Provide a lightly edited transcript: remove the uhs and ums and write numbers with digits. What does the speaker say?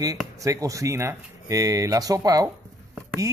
Que se cocina el asopao y